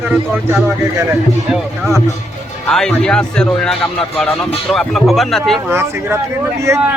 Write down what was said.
3-4 વાગે ઘરે. આ ઇતિહાસ છે રોહિણા ગામનો અઠવાડાનો, મિત્રો, આપણને ખબર નથી. મહાશિવરાત્રીનો બી એ જ.